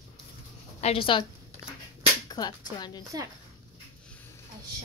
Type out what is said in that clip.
I just saw collect 200 sec.